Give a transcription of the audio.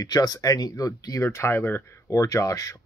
Just either Tyler or Josh.